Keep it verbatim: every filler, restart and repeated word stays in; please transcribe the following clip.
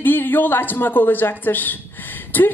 Bir yol açmak olacaktır.